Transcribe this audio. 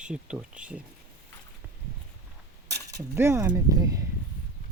Точці. В діаметрі.